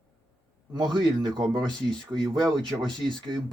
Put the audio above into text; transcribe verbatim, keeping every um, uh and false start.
Могильником російської величі, Російської імперії.